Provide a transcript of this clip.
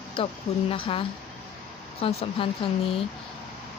กับคุณนะคะ ความสัมพันธ์ครั้งนี้